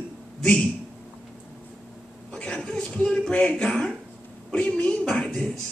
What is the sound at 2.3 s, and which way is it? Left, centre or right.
Chuckle, centre.